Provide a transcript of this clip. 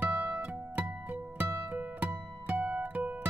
(no speech)